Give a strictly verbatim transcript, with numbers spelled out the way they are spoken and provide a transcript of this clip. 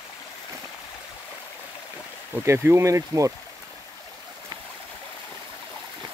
Okay, few minutes more.